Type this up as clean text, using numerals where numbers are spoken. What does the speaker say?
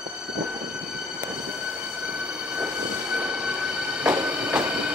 (no speech)